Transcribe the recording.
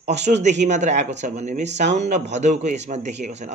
असोजदेखि मात्र आएको छ भने साउन र भदौको यसमा देखिएको छैन।